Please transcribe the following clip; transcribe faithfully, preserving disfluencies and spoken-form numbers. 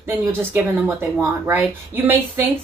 then you're just giving them what they want, right? You may think